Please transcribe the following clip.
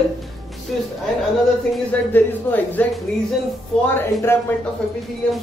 Cyst. And another thing is that there is no exact reason for entrapment of epithelium.